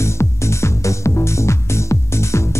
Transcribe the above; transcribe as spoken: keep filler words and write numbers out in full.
(no speech)